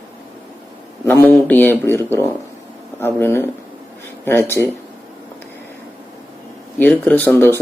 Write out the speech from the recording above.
நம்ம மட்டும் ஏன் இப்படி இருக்கிறோம் அப்படின்னு நினச்சி இருக்கிற சந்தோஷம்.